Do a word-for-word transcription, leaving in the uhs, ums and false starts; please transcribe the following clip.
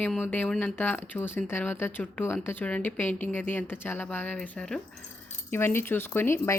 మేము దేవుడిని అంతా చూసిన తర్వాత చుట్టూ అంతా చూడండి, పెయింటింగ్ అది ఎంత చాలా బాగా వేశారు. ఇవన్నీ చూసుకొని బయట.